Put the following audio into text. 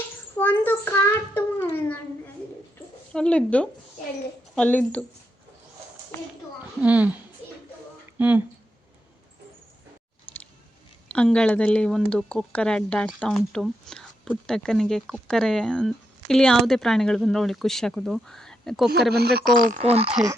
ಒಂದು ಕಾಟು ಮಾವಿನ ಹಣ್ಣು ಎಲ್ಲಿತ್ತು? ಅಲ್ಲಿದ್ದು. ಎಲ್ಲಿ? ಅಲ್ಲಿದ್ದು. ಇತ್ತು. ಹ್ಞೂ. ಇತ್ತು. ಹ್ಞೂ. ಅಂಗಳದಲ್ಲಿ ಒಂದು ಕೊಕ್ಕರೆ ಅಡ್ಡಾಡ್ತಾ ಉಂಟು. ಪುಟ್ಟಕ್ಕನಿಗೆ ಕೊಕ್ಕರೆ, ಇಲ್ಲಿ ಯಾವುದೇ ಪ್ರಾಣಿಗಳು ಬಂದರೆ ಅವಳಿಗೆ ಖುಷಿ ಆಗೋದು. ಕೊಕ್ಕರೆ ಬಂದರೆ ಕೋ ಕೋ ಅಂತ.